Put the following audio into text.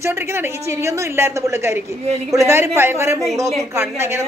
ചിരിച്ചോണ്ടിരിക്കുന്നുണ്ട്. ഈ ചിരിയൊന്നും ഇല്ലായിരുന്നു പുള്ളിക്കാരിക്ക്. പുള്ളിക്കാരി ഭയങ്കര മൂഡ് ഓഫും കണ്ണിങ്ങനെ.